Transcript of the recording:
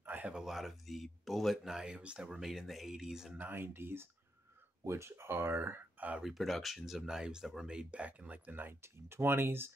I have a lot of the bullet knives that were made in the 80s and 90s, which are reproductions of knives that were made back in like the 1920s.